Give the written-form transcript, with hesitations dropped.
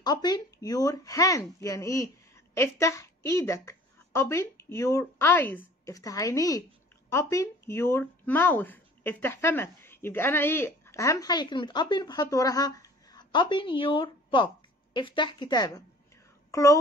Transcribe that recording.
Open your hand يعني إيه؟ افتح إيدك. Open your eyes، افتح عينيك. Open your mouth، افتح فمك. يبقى أنا إيه اهم حاجة؟ كلمة open بحط وراها. Open your book، افتح كتابك.